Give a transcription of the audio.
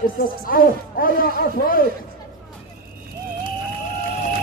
Ist das auch euer Erfolg.